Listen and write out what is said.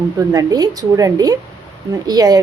ఉంటుందండి. చూడండి. ఈ